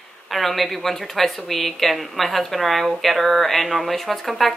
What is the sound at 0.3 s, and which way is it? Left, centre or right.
Speech, centre.